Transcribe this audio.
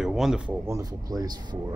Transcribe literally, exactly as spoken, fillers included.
A wonderful, wonderful place for.